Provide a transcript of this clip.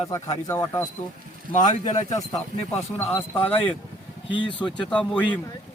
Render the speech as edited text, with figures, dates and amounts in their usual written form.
खारीचा वाटा असतो. महाविद्यालयाच्या स्थापनेपासून आज तागायत ही स्वच्छता मोहीम.